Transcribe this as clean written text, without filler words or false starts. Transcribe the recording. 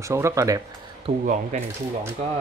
Số rất là đẹp, thu gọn, cây này thu gọn có.